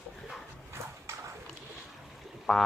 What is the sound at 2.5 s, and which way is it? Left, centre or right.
Speech, centre.